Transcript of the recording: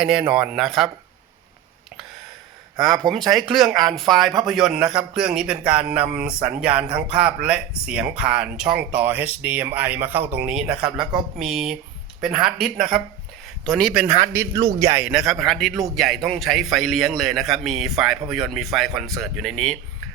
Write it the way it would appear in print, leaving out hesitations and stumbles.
แน่นอนนะครับ ผมใช้เครื่องอ่านไฟล์ภาพยนตร์นะครับ เครื่องนี้เป็นการนำสัญญาณทั้งภาพและเสียงผ่านช่องต่อ HDMI มาเข้าตรงนี้นะครับ แล้วก็มีเป็นฮาร์ดดิสก์นะครับ ตัวนี้เป็นฮาร์ดดิสก์ลูกใหญ่นะครับฮาร์ดดิสก์ลูกใหญ่ต้องใช้ไฟเลี้ยงเลยนะครับ มีไฟล์ภาพยนตร์มีไฟล์คอนเสิร์ตอยู่ในนี้